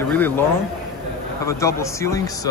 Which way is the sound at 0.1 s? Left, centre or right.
Centre.